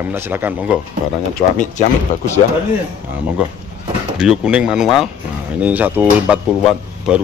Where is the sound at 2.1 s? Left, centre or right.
Left.